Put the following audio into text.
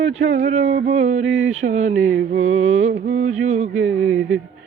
ঝর বরিশনে বহু যুগে।